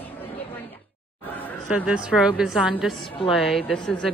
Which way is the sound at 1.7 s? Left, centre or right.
Centre.